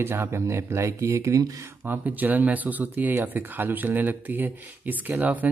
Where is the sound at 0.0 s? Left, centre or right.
Right.